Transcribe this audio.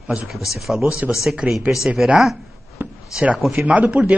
Mas o que você falou, se você crer e perseverar, será confirmado por Deus.